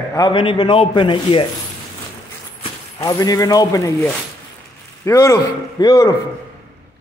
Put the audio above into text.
I haven't even opened it yet. I haven't even opened it yet. Beautiful, beautiful.